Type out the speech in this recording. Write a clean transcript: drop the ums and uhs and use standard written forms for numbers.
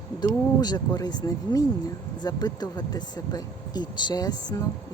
Дуже корисне вміння запитувати себе і чесно.